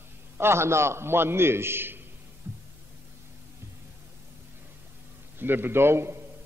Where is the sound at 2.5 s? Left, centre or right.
Right.